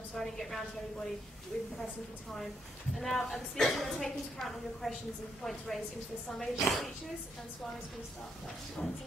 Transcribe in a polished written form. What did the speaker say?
So I didn't get round to everybody. We've been pressing for time. And now the speakers are going to take into account all your questions and points raised into their summation speeches, and Swami's going to start first.